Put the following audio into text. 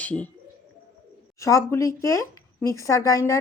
সবগুলিকে mixer grinder.